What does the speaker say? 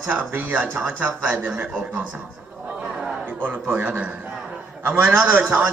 ဆၧဘံယၩ ဆၧအီၪဆၧသဲၪဒဲ မွဲအီၪကီၪဆၧ အီၪလပၧယၩဒဲ။ အမွဲနီၪသိၩ ဆၧအီၪ